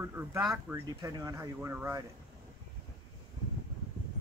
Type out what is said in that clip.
Or backward, depending on how you want to ride it.